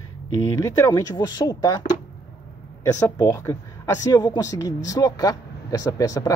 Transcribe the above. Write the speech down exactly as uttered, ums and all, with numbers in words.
E literalmente vou soltar essa porca. Assim eu vou conseguir deslocar essa peça para